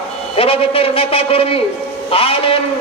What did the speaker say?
হেফাজতের নেতা কর্মী, আলেম।